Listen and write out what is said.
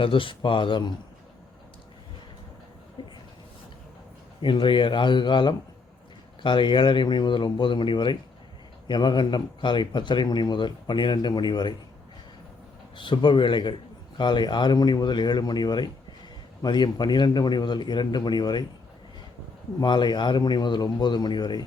சதுஷ்பாதம். இன்றைய ராகு காலம் காலை 7:30 மணி முதல் 9 மணி வரை. யமகண்டம் காலை 10:30 மணி முதல் 12 மணி வரை. சுப வேளைகள் காலை 6 மணி முதல் 7 மணி வரை, மதியம் 12 மணி முதல் 2 மணி வரை, மாலை 6 மணி முதல் 9 மணி வரை.